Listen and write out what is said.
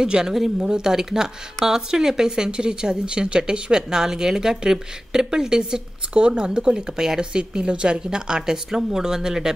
జనవరి 3వ తారీఖున ఆస్ట్రేలియాపై సెంచరీ సాధించిన చటేశ్వర్ 4 ఏళ్లుగా ట్రిపుల్ డిజిట్ స్కోర్ను అందుకోలేకపోయాడు. సిడ్నీలో జరిగిన ఆ టెస్ట్లో 370.